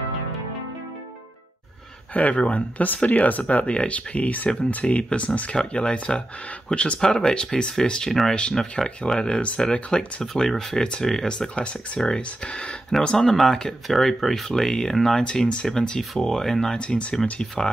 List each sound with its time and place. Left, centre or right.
2.1 s speech: left
7.0 s speech: centre
8.1 s speech: centre; by 10.2 s left
10.2 s speech: centre
15.2 s speech: left
15.6 s speech: centre
16.7 s speech: left